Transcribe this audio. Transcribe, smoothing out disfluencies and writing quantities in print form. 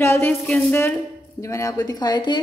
डाल दें इसके अंदर जो मैंने आपको दिखाए थे।